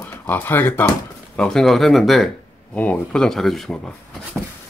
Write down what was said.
아, 사야겠다 라고 생각을 했는데, 어머, 포장 잘해주신 거 봐.